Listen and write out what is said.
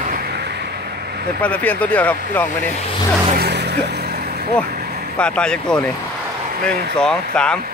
ได้ปลาตะเพียนตัวเดียวครับพี่น้อง มื้อนี้ โอ้ ปลาตายจักตัวนี่ หนึ่ง สอง สาม